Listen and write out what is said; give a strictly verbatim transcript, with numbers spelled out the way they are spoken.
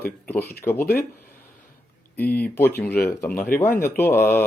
Трошечки води, і потім вже там нагрівання, то а.